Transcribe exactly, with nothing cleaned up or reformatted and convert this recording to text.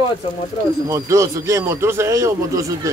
Montroso, Montroso. ¿Quién? ¿Montroso es ellos o Montroso usted?